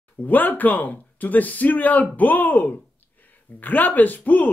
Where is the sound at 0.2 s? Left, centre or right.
Left.